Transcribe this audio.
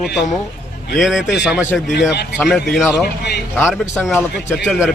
ప్రభుత్వము ఏదైతే ఈ సమస్య దిగినారో కార్మిక సంఘాలతో చర్చలు జరిపి.